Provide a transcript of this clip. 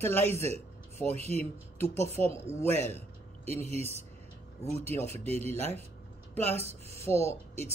Catalyzer for him to perform well in his routine of a daily life, plus for its